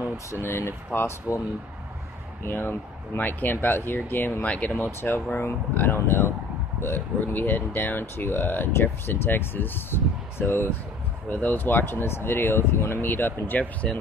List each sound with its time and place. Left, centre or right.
0.4 s speech: left
2.4 s speech: left
4.5 s speech: left
5.0 s speech: left
11.2 s speech: left
13.1 s speech: left